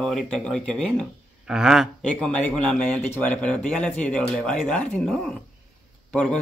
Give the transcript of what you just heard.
Ahorita, hoy que vino. Ajá. Y como me dijo una mediante chivares, pero dígale si Dios le va a ayudar, si no. Por